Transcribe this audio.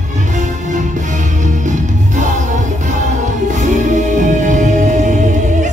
(no speech)